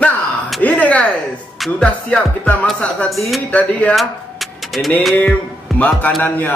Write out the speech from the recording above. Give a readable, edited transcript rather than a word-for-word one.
Nah, ini guys, sudah siap kita masak tadi ya. Ini makanannya.